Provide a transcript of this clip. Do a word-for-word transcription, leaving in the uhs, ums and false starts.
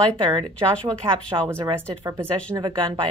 July third, Joshua Capshaw was arrested for possession of a gun by